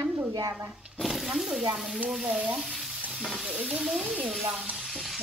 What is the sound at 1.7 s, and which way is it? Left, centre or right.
Speech, centre.